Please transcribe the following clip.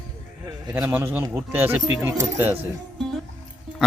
এখানে মানুষজন ঘুরতে আসে, পিকনিক করতে আসে।